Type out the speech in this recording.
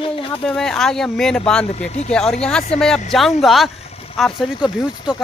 यहाँ पे मैं आ गया मेन बांध पे, ठीक है। और यहाँ से मैं अब जाऊंगा, आप सभी को व्यूज तो।